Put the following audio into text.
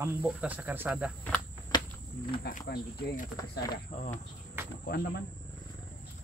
Ambo ta sa karsada. Kuan video nga to kalsada. Oo. Makuan naman.